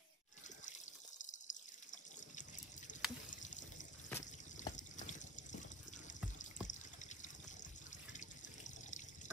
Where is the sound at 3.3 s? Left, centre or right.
Left.